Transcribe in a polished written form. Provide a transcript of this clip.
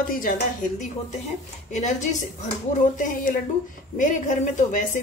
ही ज़्यादा हेल्दी होते हैं, एनर्जी से भरपूर होते हैं ये लड्डू। मेरे घर में तो वैसे।